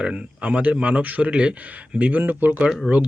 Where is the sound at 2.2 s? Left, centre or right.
Right.